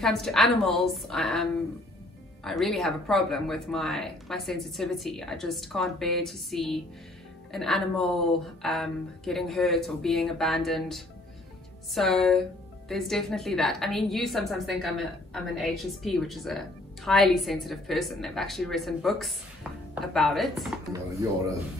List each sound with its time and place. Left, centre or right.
0.0 s a woman's voice: centre